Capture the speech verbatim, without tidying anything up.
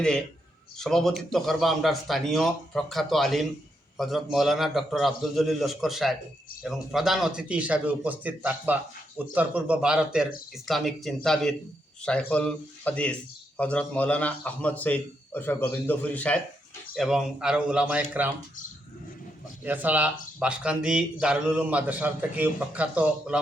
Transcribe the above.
সভাপতিত্ব করবা আমরা স্থানীয় প্রখ্যাত আলিম হজরত মৌলানা ডক্টর আব্দুল জলিল লস্কর সাহেব এবং প্রধান অতিথি হিসাবে উপস্থিত থাকবা উত্তর পূর্ব ভারতের ইসলামিক চিন্তাবিদ শাইখুল হাদিস হজরত মৌলানা আহমদ সঈদ ওরফে গোবিন্দপুরী সাহেব এবং আরও উলামায়ে ক্রাম। এছাড়া বাঁশকান্দি দারুল উলুম মাদ্রাসার থেকেও প্রখ্যাত।